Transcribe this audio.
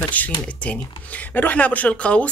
تشرين الثاني. بنروح لبرج القوس.